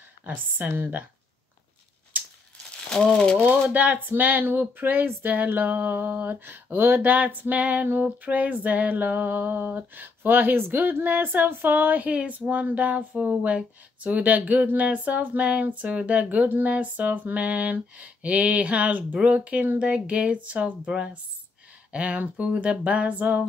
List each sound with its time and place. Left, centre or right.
0.2 s speech: right
2.9 s speech: centre
3.7 s speech: right